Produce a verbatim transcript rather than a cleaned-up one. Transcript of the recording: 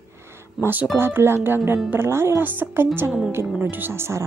Masuklah gelanggang dan berlarilah sekencang mungkin menuju sasaran.